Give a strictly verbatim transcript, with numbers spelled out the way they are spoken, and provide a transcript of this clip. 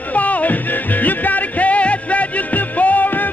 You've got a cash register for.